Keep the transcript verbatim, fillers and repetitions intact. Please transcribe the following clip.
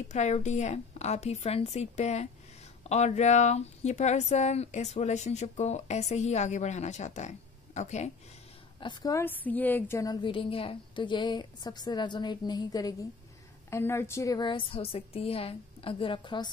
Priority है, आप ही front seat पे है और ये पर्सन इस रिलेशनशिप को ऐसे ही आगे बढ़ाना चाहता है। Okay, of course ये एक जनरल रीडिंग है तो ये सबसे रेजोनेट नहीं करेगी। एनर्जी रिवर्स हो सकती है अगर आप क्रॉस।